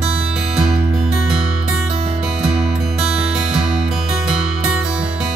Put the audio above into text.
(no speech)